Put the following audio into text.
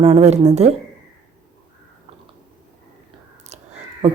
ആണ് വരുന്നത്.